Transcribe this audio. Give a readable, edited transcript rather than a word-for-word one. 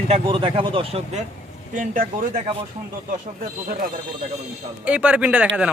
তিনটা গরু দেখাবো দর্শকদের, তিনটা গরু দেখাবো সুন্দর দর্শকদের, দুধের রাজার গরু দেখাবো ইনশাআল্লাহ। এই পারে পিনটা দেখা দেন।